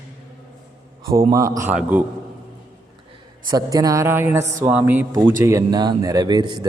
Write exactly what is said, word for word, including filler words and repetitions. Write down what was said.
ಹೋಮ ಹಾಗೂ ಸತ್ಯನಾರಾಯಣ ಸ್ವಾಮಿ ಪೂಜೆಯನ್ನು ನೆರವೇರಿಸಿದ.